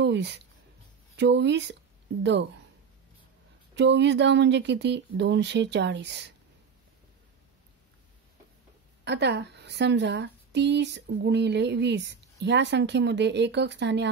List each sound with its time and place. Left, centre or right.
0.0 s a woman's voice: right
3.7 s a woman's voice: right
9.0 s a woman's voice: right